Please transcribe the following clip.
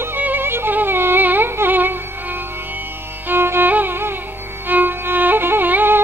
(no speech)